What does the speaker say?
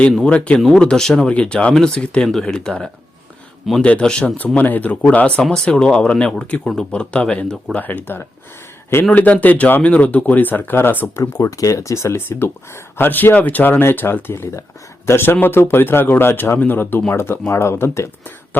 100ಕ್ಕೆ 100 ದರ್ಶನ್ ಅವರಿಗೆ ಜಾಮೀನು ಸಿಗುತ್ತೆ ಎಂದು ಹೇಳಿದ್ದಾರೆ. ಮುಂದೆ ದರ್ಶನ್ ಸುಮ್ಮನೆ ಇದ್ರೂ ಕೂಡ ಸಮಸ್ಯೆಗಳು ಅವರನ್ನೇ ಹುಡುಕಿಕೊಂಡು ಬರುತ್ತವೆ ಎಂದು ಕೂಡ ಹೇಳಿದ್ದಾರೆ. ಇನ್ನುಳಿದಂತೆ ಜಾಮೀನು ರದ್ದು ಕೋರಿ ಸರ್ಕಾರ ಸುಪ್ರೀಂ ಕೋರ್ಟ್ಗೆ ಅರ್ಜಿ ಸಲ್ಲಿಸಿದ್ದು, ಅರ್ಜಿಯ ವಿಚಾರಣೆ ಚಾಲ್ತಿಯಲ್ಲಿದೆ. ದರ್ಶನ್ ಮತ್ತು ಪವಿತ್ರ ಗೌಡ ಜಾಮೀನು ರದ್ದು ಮಾಡದಂತೆ.